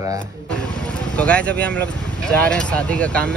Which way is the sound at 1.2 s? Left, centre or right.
Centre.